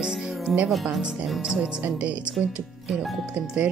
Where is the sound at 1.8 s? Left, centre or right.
Right.